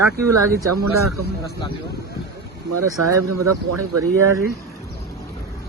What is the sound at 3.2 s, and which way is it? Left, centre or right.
Speech, right.